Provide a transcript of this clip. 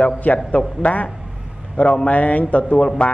យកចិត្តទុកដាក់រមែងទទួលបាន។